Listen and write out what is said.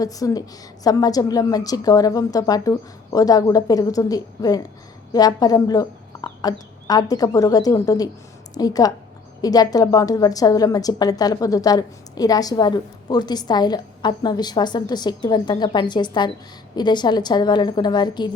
వస్తుంది. సమాజంలో మంచి గౌరవంతో పాటు హోదా కూడా పెరుగుతుంది. వ్యాపారంలో ఆర్థిక పురోగతి ఉంటుంది. ఇక విద్యార్థులు బాగుంటుంది. వారి చదువులో మంచి ఫలితాలు పొందుతారు. ఈ రాశి వారు పూర్తి స్థాయిలో ఆత్మవిశ్వాసంతో శక్తివంతంగా పనిచేస్తారు. విదేశాల్లో చదవాలనుకున్న వారికి ఇది.